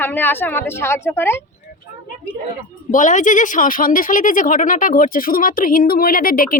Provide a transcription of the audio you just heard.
সামনে আসে, আমাদের সাহায্য করে। বলা হয়েছে যে সন্দেশখালীতে যে ঘটনাটা ঘটছে শুধুমাত্র হিন্দু মহিলাদের ডেকে।